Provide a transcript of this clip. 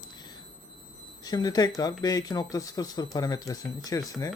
Şimdi tekrar B2.00 parametresinin içerisine.